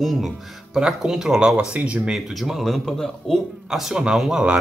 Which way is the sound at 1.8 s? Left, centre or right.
Right.